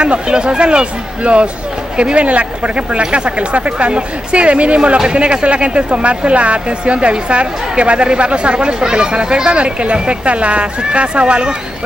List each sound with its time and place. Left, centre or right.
0.0 s speech: right
8.7 s speech: right